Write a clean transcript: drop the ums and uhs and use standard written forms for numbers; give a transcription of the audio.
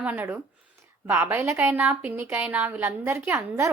అన్నాడు. బాబాయిలకైనా పిన్నికైనా వీళ్ళందరికీ అందరూ.